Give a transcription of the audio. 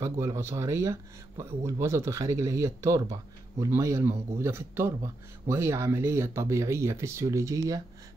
الفجوة العصارية، والوسط الخارجي اللي هي التربة والمية الموجودة في التربة، وهي عملية طبيعية فسيولوجية.